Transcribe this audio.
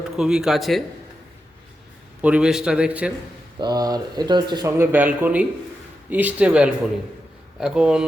খুবই কাছে, পরিবেশটা দেখছেন। আর এটা হচ্ছে সঙ্গে ব্যালকনি, ইস্টে ব্যালকনি। এখন।